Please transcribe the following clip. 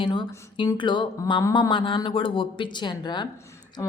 నేను ఇంట్లో మా అమ్మ మా నాన్న కూడా ఒప్పించానురా.